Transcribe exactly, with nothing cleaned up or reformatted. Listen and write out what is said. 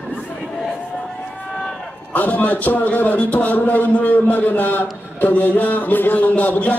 Abamachoge balitwarura inwe Magena Kenyenya Mugonga.